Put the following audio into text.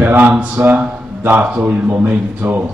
Speranza, dato il momento.